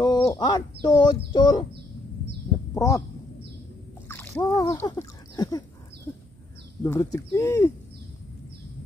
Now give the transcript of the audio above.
Aduh, cul. Nyeprot. Wah. Belum rezeki.